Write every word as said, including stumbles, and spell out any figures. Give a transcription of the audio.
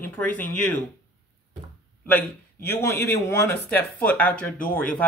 praising you. Like, you won't even want to step foot out your door if I